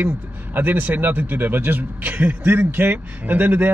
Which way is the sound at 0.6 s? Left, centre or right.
Right.